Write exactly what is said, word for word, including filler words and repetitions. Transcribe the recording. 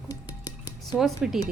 ಸೋಸ್ಬಿಟ್ಟಿದ್ದೀನಿ.